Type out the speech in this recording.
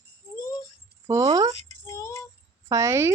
4, 5.